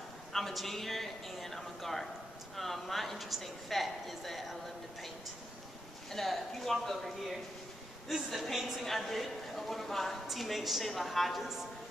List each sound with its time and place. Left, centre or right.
0.3 s a woman's voice: centre
6.1 s a woman's voice: centre